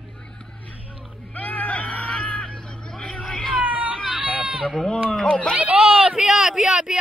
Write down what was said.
Pass to number 1. Oh, PI, PI, PI.